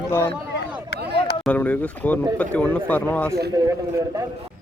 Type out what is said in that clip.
முடிவுக்கு score 31 for no loss.